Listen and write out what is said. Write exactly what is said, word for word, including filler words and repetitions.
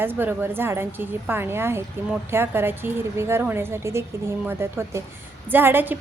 त्याचबरोबर झाडांची जी पाने आहेत ती मोठ्या आकाराची हिरवीगार होण्यासाठी देखील ही मदत होते. झाडाची.